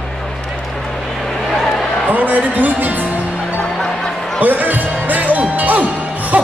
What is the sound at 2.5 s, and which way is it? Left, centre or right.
Music, right.